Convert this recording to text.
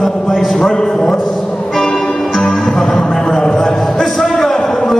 Double bass wrote for us. If I can remember how to play. This same guy.